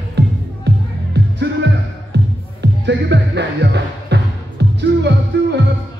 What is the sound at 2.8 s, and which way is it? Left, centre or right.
Music, right.